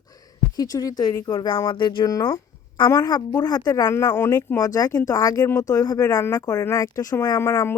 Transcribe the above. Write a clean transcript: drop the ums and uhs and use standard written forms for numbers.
খিচুড়ি তৈরি করবে আমাদের জন্য। আমার আব্বুর হাতে রান্না অনেক মজা, কিন্তু আগের মতো ওইভাবে রান্না করে না। একটা সময় আমার আম্মু।